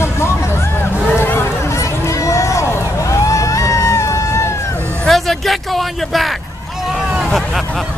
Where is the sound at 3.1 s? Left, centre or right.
Left.